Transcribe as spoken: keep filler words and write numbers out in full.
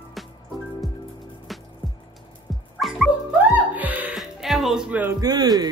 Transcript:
That whole smell good.